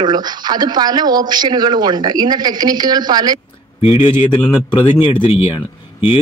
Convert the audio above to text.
അത് പല ഓപ്ഷനുകളും ഉണ്ട്. ഇന്ന് ടെക്നിക്കുകൾ പല വീഡിയോ ചെയ്യത്തിൽ നിന്ന് പ്രതിജ്ഞ എടുത്തിരിക്കുകയാണ്.